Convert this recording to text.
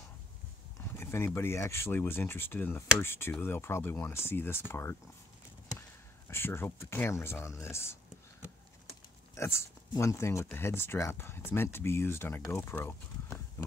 If anybody actually was interested in the first two, they'll probably want to see this part. I sure hope the camera's on this. That's one thing with the head strap. It's meant to be used on a GoPro.